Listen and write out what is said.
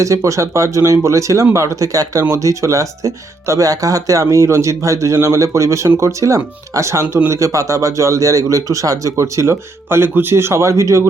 প্রসাদ পাওয়ার জন্য আমি বলেছিলাম 12টা থেকে 1টার মধ্যেই চলে আসতে, তবে একা হাতে আমি রঞ্জিত ভাই দুজনে মিলে পরিবেশন করছিলাম, আর শান্তনুদিকে পাতা বা জল দেওয়ার এগুলো একটু সাহায্য করছিল। ফলে গুছিয়ে সবার ভিডিওগুলো।